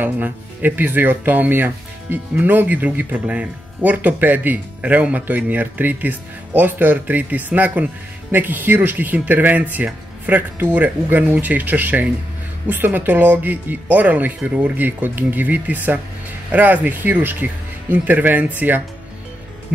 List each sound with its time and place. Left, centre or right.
0.0 s speech: right
8.3 s speech: right